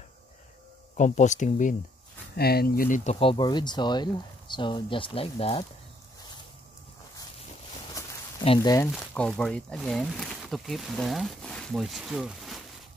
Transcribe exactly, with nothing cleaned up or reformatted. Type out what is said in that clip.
composting bin. And you need to cover with soil, so just like that, and then cover it again to keep the moisture.